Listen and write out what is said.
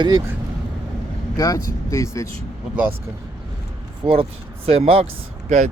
Рік, 5 тисяч, будь ласка. Ford C-Max 5.